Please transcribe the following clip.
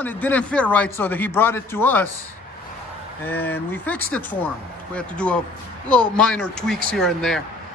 It didn't fit right, so that he brought it to us and we fixed it for him. We had to do a little minor tweaks here and there.